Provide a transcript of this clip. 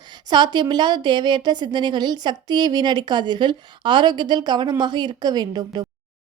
சாத்தியமில்லாத தேவையற்ற சிந்தனைகளில் சக்தியை வீணடிக்காதீர்கள். ஆரோக்கியத்தில் கவனமாக இருக்க வேண்டும்.